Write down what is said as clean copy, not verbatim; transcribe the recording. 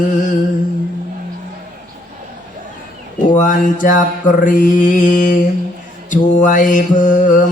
วันจักรี ช่วยเพิ่ม